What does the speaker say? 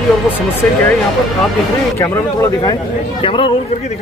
और वो समस्या क्या है यहाँ पर आप देख रहे हैं, कैमरा में थोड़ा दिखाएं, कैमरा रोल करके दिखाएं।